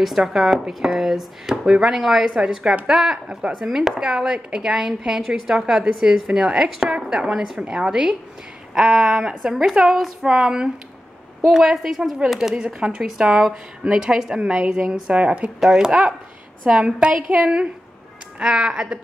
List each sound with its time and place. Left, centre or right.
0.0 s speech: centre
6.2 s speech: centre
15.6 s speech: centre
15.9 s speech: right
18.4 s speech: centre